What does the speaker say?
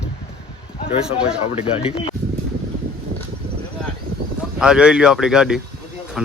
જોઈ શકો છો આપણી ગાડી. આ જોઈ લ્યો આપણી ગાડી.